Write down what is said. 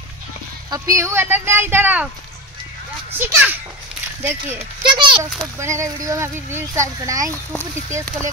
और पीहू अंदर में इधर आओ। देखिए दोस्तों बने रहे वीडियो में। अभी रील्स आज बनाएंगे खूब नितेश को।